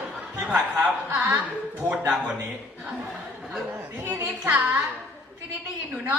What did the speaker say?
พี่ผัดครับ อ่ะ พูดดังกว่านี้ พี่นิดขาพี่นิดได้ยินหนูเนาะ